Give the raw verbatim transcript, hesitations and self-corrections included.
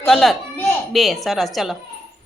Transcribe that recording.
Colour બે. સરસ, ચલો.